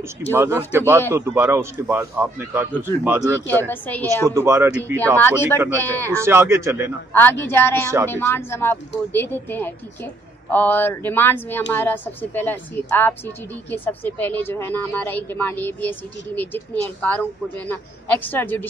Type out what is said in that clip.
उसकी माजरत के बाद तो दोबारा उसके बाद आपने कहा कि उसकी माजरत करें, उसको दोबारा रिपीट आपको नहीं करना चाहिए, उससे आगे चले ना, आगे जा रहे हैं हम, डिमांड्स हम आपको दे देते हैं, ठीक है। और डिमांड्स में हमारा सबसे पहला आप CTD के सबसे पहले जो है ना हमारा एक डिमांड ये भी है, CTD ने जितने एहलकारों को जो है ना एक्स्ट्रा।